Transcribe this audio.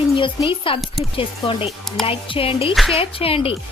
News ని subscribe చేసుకోండి, like చేయండి, షేర్ చేయండి.